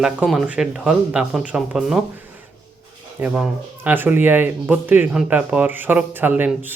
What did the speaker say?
লাখো মানুষের ঢল, দাফন সম্পন্ন। এবং আশুলিয়ায় 32 ঘন্টা পর সড়ক ছাড়লেন।